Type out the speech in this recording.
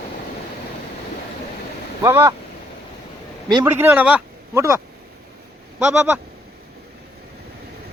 വാ വാ, മീൻ പിടിക്കണ വാ, ഇങ്ങോട്ട് വാ, വാ വാ വാ.